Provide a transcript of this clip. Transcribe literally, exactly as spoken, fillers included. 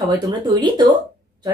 সবাই তোমরা তৈরি তো?